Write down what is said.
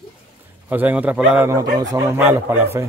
O sea, en otras palabras, nosotros no somos malos para la fe.